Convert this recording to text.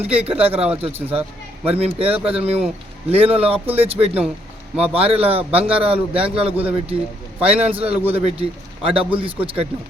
అందుకే ఇక్కడ దాకా రావాల్సి వచ్చింది సార్. మరి మేము పేద ప్రజలు, మేము లేని వాళ్ళ అప్పులు తెచ్చిపెట్టినాము. మా భార్యల బంగారాలు బ్యాంకులలో కూదబెట్టి, ఫైనాన్స్లలో కూదబెట్టి ఆ డబ్బులు తీసుకొచ్చి కట్టినాం.